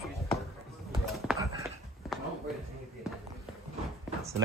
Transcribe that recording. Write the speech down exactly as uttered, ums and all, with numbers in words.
So